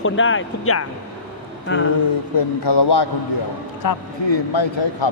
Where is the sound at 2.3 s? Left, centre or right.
Left.